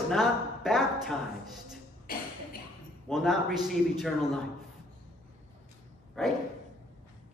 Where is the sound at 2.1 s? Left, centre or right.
Left.